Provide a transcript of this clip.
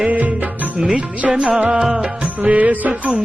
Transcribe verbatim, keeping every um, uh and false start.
నిచ్చెన వేసుకు.